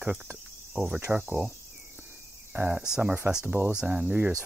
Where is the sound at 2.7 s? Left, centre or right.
Centre.